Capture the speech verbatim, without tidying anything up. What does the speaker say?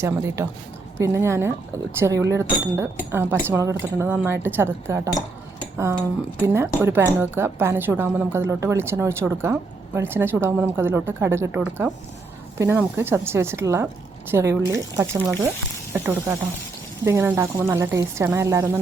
മതി കേട്ടോ. പിന്നെ ഞാൻ ചെറിയുള്ളി എടുത്തിട്ടുണ്ട്, പച്ചമുളക് എടുത്തിട്ടുണ്ട്. നന്നായിട്ട് ചതക്കുക കേട്ടോ. പിന്നെ ഒരു പാൻ വെക്കുക. പാൻ ചൂടാകുമ്പോൾ നമുക്കതിലോട്ട് വെളിച്ചെണ്ണ ഒഴിച്ച് കൊടുക്കാം. വെളിച്ചെണ്ണ ചൂടാകുമ്പോൾ നമുക്കതിലോട്ട് കടുക് ഇട്ട് കൊടുക്കാം. പിന്നെ നമുക്ക് ചതച്ച് വെച്ചിട്ടുള്ള ചെറിയുള്ളി, പച്ചമുളക് ഇട്ട് കൊടുക്കാം കേട്ടോ. ഇതിങ്ങനെ ഉണ്ടാക്കുമ്പോൾ നല്ല ടേസ്റ്റാണ്. എല്ലാവരും ഒന്ന്.